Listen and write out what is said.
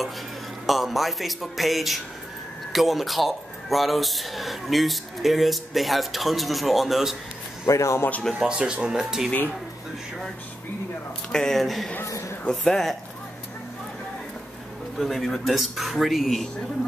My Facebook page, go on the Colorado's news areas. They have tons of info on those. Right now I'm watching Mythbusters on that TV. And with that, I'm going to leave you with this pretty